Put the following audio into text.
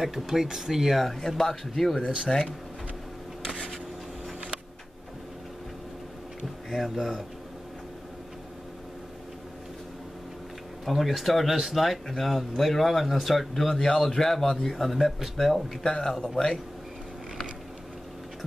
That completes the inbox review of this thing. And I'm gonna get started on this tonight, and later on I'm gonna start doing the Olive Drab on the Memphis Belle. Get that out of the way.